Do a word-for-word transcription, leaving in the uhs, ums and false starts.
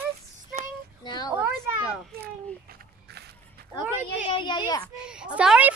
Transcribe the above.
This thing or Now let's that go. thing. Or Okay, yeah, yeah, yeah, yeah. Sorry.